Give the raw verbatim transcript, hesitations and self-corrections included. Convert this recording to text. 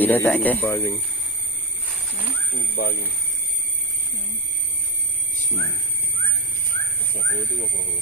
Dia tak ke? Baring. Baring. Bismillah.